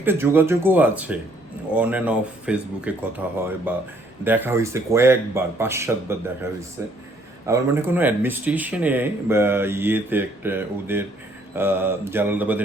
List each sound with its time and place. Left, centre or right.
0.0 s speech: centre